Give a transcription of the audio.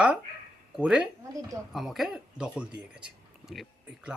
করে আমাকে দখল দিয়ে গেছে। এই ক্লাব।